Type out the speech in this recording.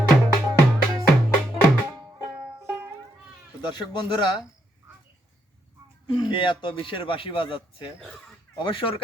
তো দর্শক বন্ধুরা, কে এত বিষের বাঁশি বাজাচ্ছে? অবশ্য ওর।